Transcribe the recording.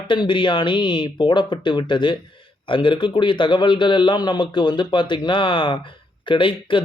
Mutton biryani போடப்பட்டு விட்டது. அங்கே இருக்கக்கூடிய தகவல்கள் எல்லாம் நமக்கு வந்து பார்த்திங்கன்னா கிடைக்க.